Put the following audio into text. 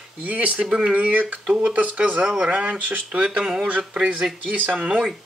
Если бы мне кто-то сказал раньше, что это может произойти со мной.